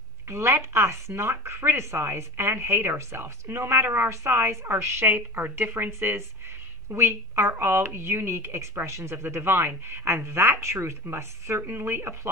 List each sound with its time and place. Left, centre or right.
0.3 s speech: right